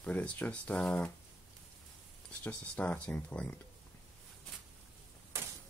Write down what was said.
But it's just a starting point.